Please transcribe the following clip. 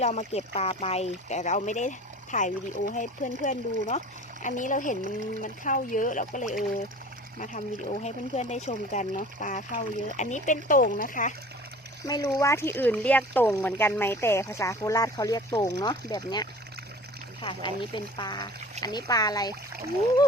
เรามาเก็บปลาไป แต่เราไม่ได้ถ่ายวิดีโอให้เพื่อนๆดูเนาะอันนี้เราเห็นมันเข้าเยอะเราก็เลยมาทำวิดีโอให้เพื่อนๆได้ชมกันเนาะปลาเข้าเยอะ อันนี้เป็นโต่งนะคะ ไม่รู้ว่าที่อื่นเรียกโต่งเหมือนกันไหมแต่ภาษาโคราชเขาเรียกโต่งเนาะแบบเนี้ย ค่ะ อันนี้เป็นปลา อันนี้ปลาอะไร